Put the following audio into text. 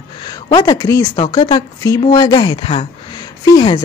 وتكريس طاقتك في مواجهتها. في هذا.